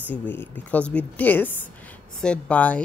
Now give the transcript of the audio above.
Way, because with this said by